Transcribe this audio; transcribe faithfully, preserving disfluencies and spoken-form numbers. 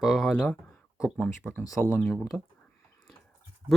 Bağı hala kopmamış. Bakın sallanıyor burada.